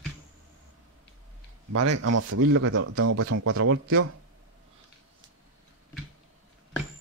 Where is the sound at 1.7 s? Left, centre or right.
Right.